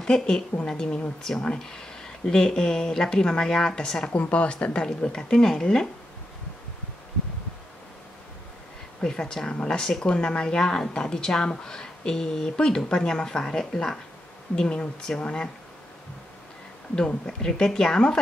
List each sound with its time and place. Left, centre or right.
0.0 s a woman's voice: centre
4.1 s speech: left; by 5.9 s centre
9.0 s speech: centre
9.5 s speech: left
9.8 s speech: centre
10.0 s speech: left
16.9 s speech: centre